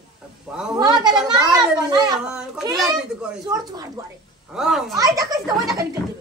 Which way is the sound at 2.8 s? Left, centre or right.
Centre.